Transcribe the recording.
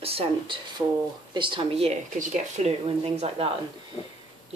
Scent for this time of year, because you get flu and things like that, and you